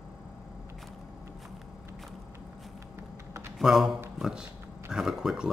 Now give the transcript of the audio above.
Well, let's have a quick look.